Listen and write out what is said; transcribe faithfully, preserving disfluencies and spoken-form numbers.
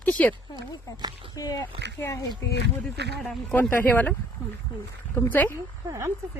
किशीर. हा, हे काय? हे हे आहे ते बोरीचं झाड आमचं. कोणतं हे वाला? हं, हं. तुमचं आहे? हा, आमचंच.